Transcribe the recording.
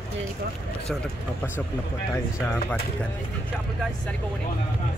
So, papasok na po tayo sa Vatican.